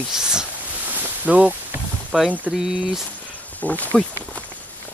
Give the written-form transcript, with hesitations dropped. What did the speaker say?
Look, pine trees. Oh, uy.